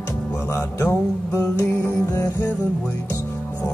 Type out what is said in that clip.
Well, I don't believe that heaven waits for.